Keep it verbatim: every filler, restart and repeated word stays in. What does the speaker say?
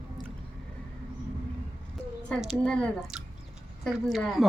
సరిపోయిందా లేదా? సరిపోయిందా?